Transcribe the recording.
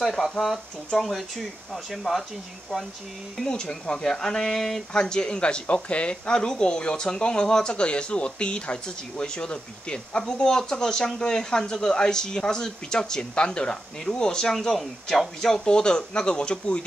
再把它组装回去。那我先把它进行关机。目前看起来，按呢焊接应该是 OK。那如果有成功的话，这个也是我第一台自己维修的笔电啊。不过这个相对焊这个 IC，它是比较简单的啦。你如果像这种角比较多的那个，我就不一定。